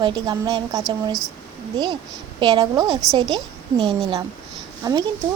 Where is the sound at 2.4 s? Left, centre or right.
Right.